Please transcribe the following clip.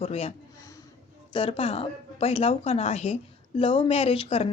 करूया. तर पहा, पहिला उखाणा आहे, लव्ह मॅरेज.